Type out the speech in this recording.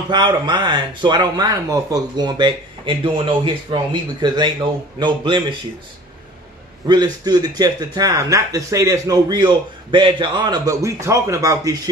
Proud of mine, so I don't mind a motherfucker going back and doing no history on me because there ain't no blemishes. Really stood the test of time. Not to say there's no real badge of honor, but we talking about this shit.